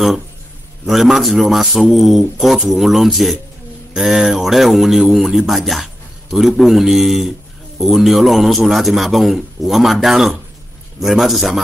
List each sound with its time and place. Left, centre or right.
0.8 s a man's voice: centre